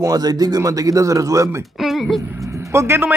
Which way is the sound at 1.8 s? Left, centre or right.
Centre.